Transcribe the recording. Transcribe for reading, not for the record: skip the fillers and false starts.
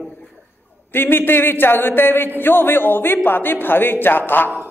Ti mi te ve caˬ g'uiˬ teh ve yawˇ ve awˬ viˉ paˍ teˇ hpaˍ ve caꞈ k'aꞈ.